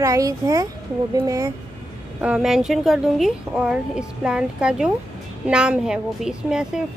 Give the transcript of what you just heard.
Price है वो भी मैं मेंशन कर दूंगी, और इस प्लांट का जो नाम है वो भी। इसमें ऐसे।